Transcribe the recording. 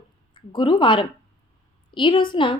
గురువారం. ఈ రోజున.